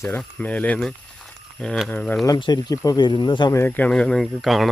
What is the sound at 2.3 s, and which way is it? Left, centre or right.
Speech, left.